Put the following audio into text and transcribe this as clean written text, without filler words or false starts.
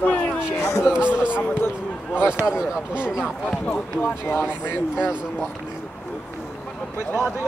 Și ăsta mi-a dat-o și în apă și o alimentează barlerul.